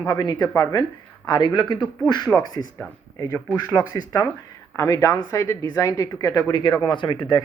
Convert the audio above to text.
ভাবে নিতে পারবেন। আর এগুলো কিন্তু push lock system, এই যে push lock system. আমি ডান সাইডের ডিজাইনটা একটু ক্যাটাগরি কীরকম আছে আমি একটু।